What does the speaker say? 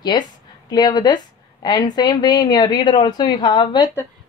Yes, clear with this? And same way in your reader also you have with.